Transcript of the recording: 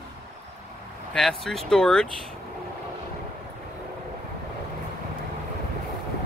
Pass-through storage.